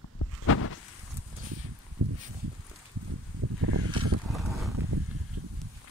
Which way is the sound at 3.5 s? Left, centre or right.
Right.